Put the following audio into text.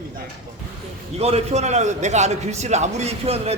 이거를 표현하려면 내가 아는 글씨를 아무리 표현을 해도.